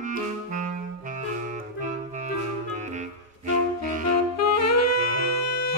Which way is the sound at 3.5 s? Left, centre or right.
Right.